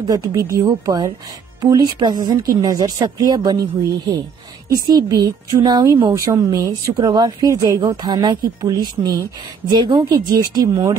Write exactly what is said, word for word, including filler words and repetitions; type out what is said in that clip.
गतिविधियों पर पुलिस प्रशासन की नजर सक्रिय बनी हुई है। इसी बीच चुनावी मौसम में शुक्रवार फिर जयगांव थाना की पुलिस ने जयगांव के जीएसटी मोड़।